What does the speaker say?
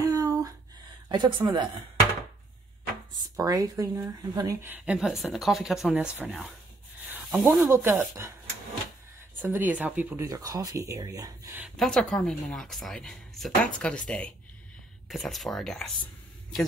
Now, I took some of the spray cleaner and put some of the coffee cups on this for now. I'm going to look up some videos how people do their coffee area. That's our carbon monoxide. So that's got to stay because that's for our gas. Because